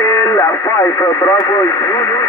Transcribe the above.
5 Bravo Zulu.